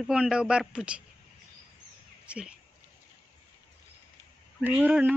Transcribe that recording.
ಪೋಂಡವು ಬರ್ಪುಜಿ. ಸರಿ, ದೂರ.